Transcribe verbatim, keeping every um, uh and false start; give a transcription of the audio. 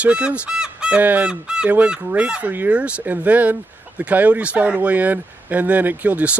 Chickens, and it went great for years, and then the coyotes found a way in, and then it killed you.